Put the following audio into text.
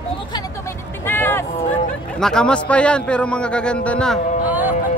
Mumukha nito may Pinas. Nakamas pa yan pero mga gaganda na. Oo.